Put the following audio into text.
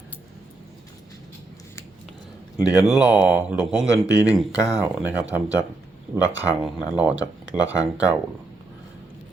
เหรียญหล่อหลวงพ่อเงินปี19นะครับทำจากระฆังนะหล่อจากระฆังเก่า